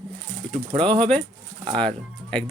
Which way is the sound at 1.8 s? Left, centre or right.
Centre.